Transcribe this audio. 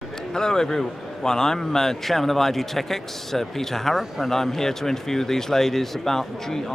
Hello everyone, I'm Chairman of IDTechEx, Peter Harrop, and I'm here to interview these ladies about